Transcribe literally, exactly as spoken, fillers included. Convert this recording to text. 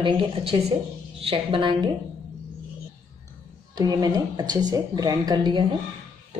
करेंगे, अच्छे से शेक बनाएंगे। तो ये मैंने अच्छे से ग्राइंड कर लिया है। तो।